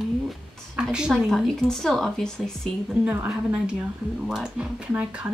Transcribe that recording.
Actually, I like that. You can still obviously see the... No, I have an idea. Word mark. Can I cut